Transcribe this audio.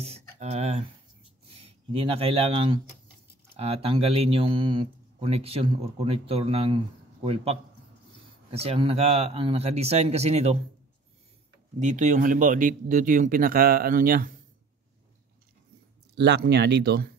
Hindi na kailangang tanggalin yung connection or connector ng coil pack. Kasi ang naka-design kasi nito, dito yung halimbawa, dito yung pinaka ano niya, lock niya dito.